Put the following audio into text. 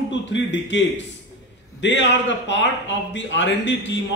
To 3 decades. They are the part of the R&D team.